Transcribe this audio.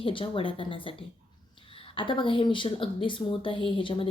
ह्याच्या वड्या करण्यासाठी. आता बघा, हे मिश्रण अगदी स्मूथ आहे. ह्याच्यामध्ये.